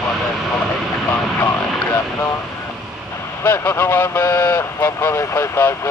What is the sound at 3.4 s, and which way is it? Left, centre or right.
Vehicle, left.